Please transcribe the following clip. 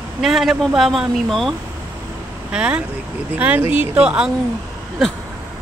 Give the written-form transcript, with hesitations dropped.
Nahanap mo ba mami mo? Ha? Andito ang...